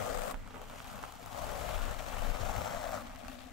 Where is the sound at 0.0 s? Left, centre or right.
Left.